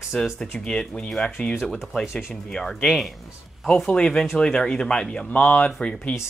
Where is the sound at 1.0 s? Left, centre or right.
Centre.